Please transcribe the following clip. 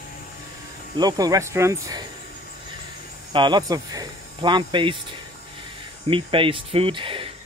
Local restaurants, lots of plant-based, meat-based food.